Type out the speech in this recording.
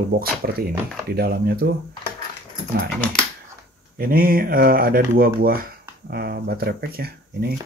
Box seperti ini. Di dalamnya tuh, nah ini ada dua buah baterai pack ya. Ini.